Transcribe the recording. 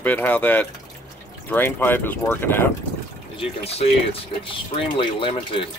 Bit how that drain pipe is working out. As you can see, it's extremely limited.